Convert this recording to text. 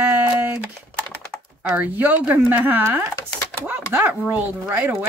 Our yoga mat. Well, that rolled right away.